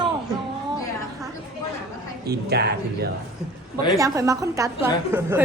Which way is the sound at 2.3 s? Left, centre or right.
Right.